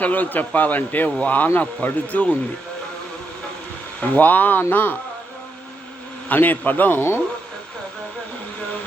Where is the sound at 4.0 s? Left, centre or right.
Left.